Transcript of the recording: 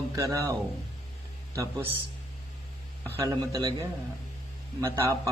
Ka raw. Tapos, akala mo talaga matapang.